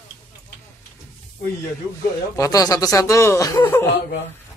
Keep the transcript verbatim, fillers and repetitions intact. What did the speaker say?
Oh iya juga ya. Foto satu-satu. Lupa gua.